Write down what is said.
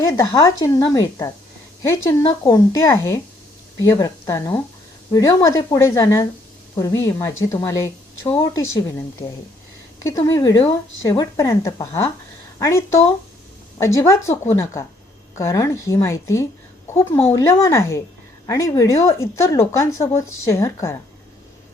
हे 10 चिन्ह मिळतात. हे चिन्ह कोणते आहे? प्रिय भक्तांनो, व्हिडिओमध्ये पुढे जाण्यापूर्वी माझी तुम्हाला एक छोटीशी विनंती आहे की तुम्ही व्हिडिओ शेवटपर्यंत पहा आणि तो अजिबात चुकवू नका, कारण ही माहिती खूप मौल्यवान आहे आणि व्हिडिओ इतर लोकांसोबत शेअर करा.